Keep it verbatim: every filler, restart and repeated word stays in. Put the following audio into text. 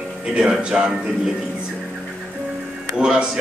Ed è raggiante di letizia. Ora si